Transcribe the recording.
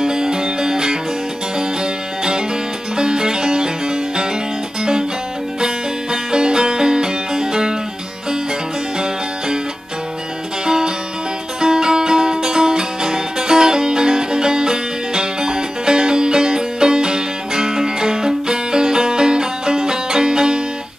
(no speech)